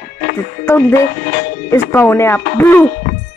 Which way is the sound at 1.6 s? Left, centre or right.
Centre.